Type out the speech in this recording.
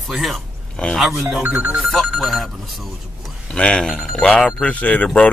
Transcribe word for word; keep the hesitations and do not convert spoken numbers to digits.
For him. Man. I really don't give a fuck what happened to Soulja Boy. Man, well, I appreciate it, bro.